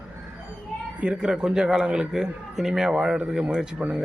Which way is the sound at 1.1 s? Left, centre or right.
Centre.